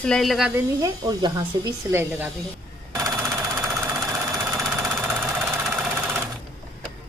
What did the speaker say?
सिलाई लगा देनी है और यहाँ से भी सिलाई लगा देंगे।